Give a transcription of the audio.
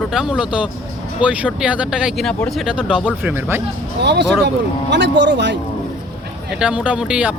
গরুটা মূলত 65,000 টাকায় কিনা পড়েছে। এটা তো ডবল ফ্রেমের ভাই, বড় গরু। অবশ্যই ডাবল, অনেক বড় ভাই। এটা মোটামুটি।